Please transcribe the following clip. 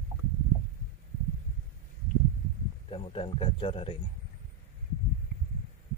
Mudah-mudahan gacor hari ini.